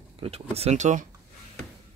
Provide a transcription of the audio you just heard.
Go toward the center.